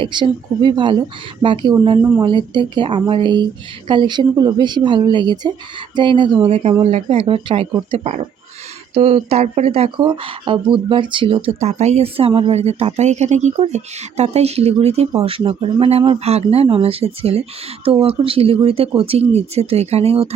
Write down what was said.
Collection খুবই ভালো। বাকি অন্যান্য মলের থেকে আমার এই কালেকশনগুলো বেশি ভালো লেগেছে। জানি না তোমাদের কেমন লাগবে, একবার ট্রাই করতে পারো। তো তারপরে দেখো বুধবার ছিল, তো তাতাই এসছে আমার বাড়িতে। তাতাই এখানে কি করে? তাতাই শিলিগুড়িতেই পড়াশোনা করে, মানে আমার ভাগনা ননাসের ছেলে। তো ও এখন শিলিগুড়িতে কোচিং নিচ্ছে, তো এখানে ও।